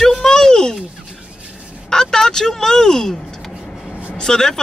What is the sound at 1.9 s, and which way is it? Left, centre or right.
Speech, centre.